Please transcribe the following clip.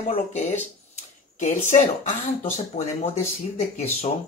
Lo que es que el 0. Ah, entonces podemos decir de que son.